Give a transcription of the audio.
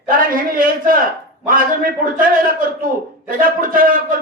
कारण ह्याने यायचं, माझं मी पुढच्या वेळेला करतो, त्याच्या पुढच्या वेळेला करतो.